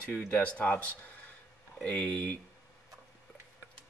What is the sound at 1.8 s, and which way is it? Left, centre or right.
Speech, centre.